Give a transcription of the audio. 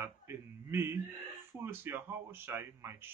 That in me first Yahawashi might.